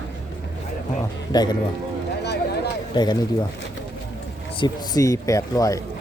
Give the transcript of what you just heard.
อ๋อได้กันบ่ ได้กันนี่ดีวะ14,800